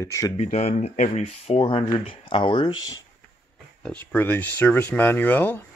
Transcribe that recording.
It should be done every 400 hours, as per the service manual.